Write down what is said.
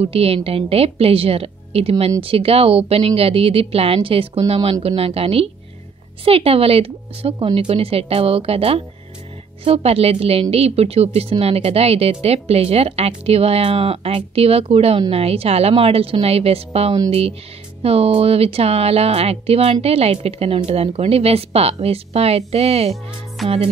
Beauty ఏంటంటే pleasure. ఇది మంచిగా ఓపెనింగ్ అది ఇది ప్లాన్ చేసుకుందాం అనుకున్నా కానీ సెట్ అవ్వలేదు. సో కొన్ని కొన్ని సెట్ అవ్వవు కదా, సో పర్లేదులేండి. ఇప్పుడు చూపిస్తున్నాను కదా, ఇదైతే ప్లెజర్. యాక్టివా కూడా ఉన్నాయి, చాలా మోడల్స్ ఉన్నాయి. వెస్పా ఉంది. సో అవి చాలా, యాక్టివా అంటే లైట్ వెయిట్గానే ఉంటుంది అనుకోండి. వెస్పా అయితే అది.